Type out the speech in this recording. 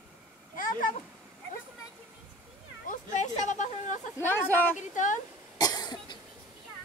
Ela tava... Ela com medo de me espiar. Os peixes estavam passando nossas pernas, ela tava gritando.